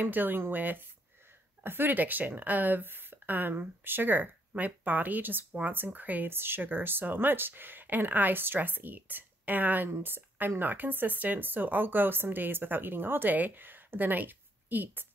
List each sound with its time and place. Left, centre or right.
0.0 s speech: right
9.8 s speech: right